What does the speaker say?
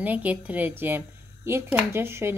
Getireceğim. İlk önce şöyle.